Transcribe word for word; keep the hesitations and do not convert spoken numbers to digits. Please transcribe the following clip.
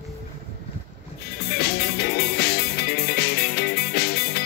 (no speech)